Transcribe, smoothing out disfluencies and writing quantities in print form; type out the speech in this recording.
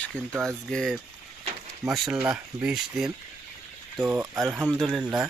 কিন্তু আজকে মাশাআল্লাহ 20 দিন। তো আলহামদুলিল্লাহ।